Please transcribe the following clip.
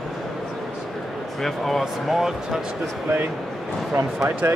We have our small touch display from Phytec.